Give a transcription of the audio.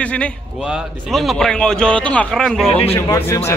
Di sini? Gua di sini. Lu ngeprank ojol itu nggak keren, bro. Gua minum air.